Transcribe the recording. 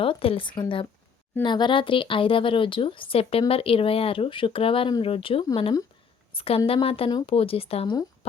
తెలుసుకుందాం. నవరాత్రి 5వ రోజు సెప్టెంబర్ 26 శుక్రవారం రోజు మనం స్కందమాతను పూజిస్తాము.